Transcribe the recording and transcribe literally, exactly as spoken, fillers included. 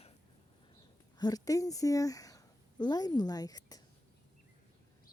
Гортензія Лаймлайхт.